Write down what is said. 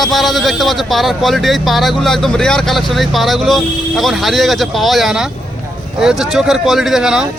পাড়াতে দেখতে পাচ্ছ পাড়ার কোয়ালিটি, এই পাড়াগুলো একদম রেয়ার কালেকশন। এই পাড়াগুলো এখন হারিয়ে গেছে, পাওয়া যায় না। এই হচ্ছে চোখের কোয়ালিটি দেখে নাও।